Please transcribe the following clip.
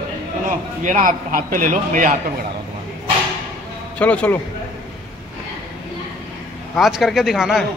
सुनो, ये ना हाथ पे ले लो, मैं ये हाथ पे पकड़ा रहा हूँ तुम्हारे। चलो चलो, आज करके दिखाना है।